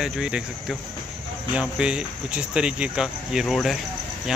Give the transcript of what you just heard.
जो ये देख सकते हो, यहाँ पे कुछ इस तरीके का ये रोड है। यहाँ।